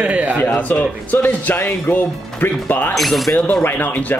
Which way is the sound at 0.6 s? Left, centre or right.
Left.